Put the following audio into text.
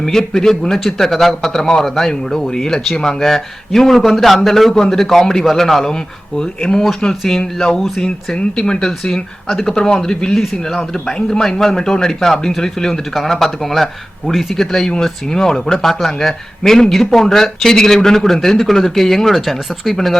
மிகப்பெரிய குணச்சித்திர கதாபாத்திரமா வரதான் இவங்களோட ஒரே லட்சியமாங்க. இவங்களுக்கு வந்துட்டு அந்த அளவுக்கு வந்துட்டு காமெடி வரலனாலும் ஒரு emotional scene, love scene, sentimental scene, அதுக்கப்புறமா வந்துட்டு வில்லி சீன் எல்லாம் வந்துட்டு பயங்கரமா இன்வால்மெண்ட்டோட நடிப்பேன் அப்படின்னு சொல்லி சொல்லி வந்துட்டு இருக்காங்கன்னா பாத்துக்கோங்களேன். கூடிய சீக்கிரத்துல இவங்க சினிமாவில் கூட பார்க்கலாங்க. மேலும் இது போன்ற செய்திகளை உடனுக்குடன் தெரிந்து கொள்வதற்கு எங்களோட சேனல் சப்ஸ்கிரைப் பண்ணுங்க.